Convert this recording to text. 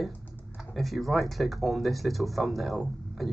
If you right click on this little thumbnail and